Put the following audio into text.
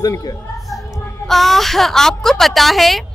Reason क्या है? आपको पता है।